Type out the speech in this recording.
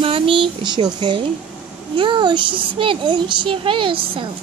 Mommy. Is she okay? No, she swam and she hurt herself.